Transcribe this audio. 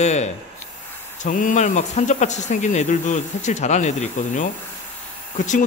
정말 막 산적같이 생긴 애들도 색칠 잘하는 애들이 있거든요. 그 친구.